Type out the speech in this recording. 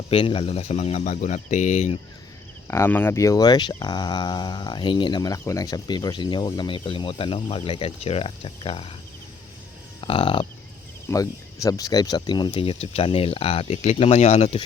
Lalo na sa mga bago nating mga viewers. Hingi naman ako ng isang favor sa inyo. Huwag naman yung kalimutan, no, mag-like and share at saka mag-subscribe sa ating munting YouTube channel at i-click naman yung notification.